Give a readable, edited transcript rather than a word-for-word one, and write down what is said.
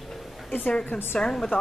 Is there a concern with